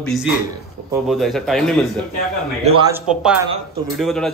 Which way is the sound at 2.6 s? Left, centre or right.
Right.